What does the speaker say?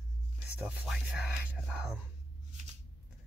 Stuff like that.